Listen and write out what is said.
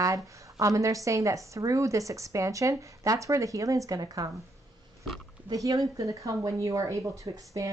And they're saying that through this expansion, that's where the healing is going to come. The healing is going to come when you are able to expand.